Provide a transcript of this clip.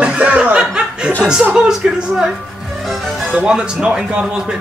That's what I was going to say. The one that's not in Gardevoir's bit.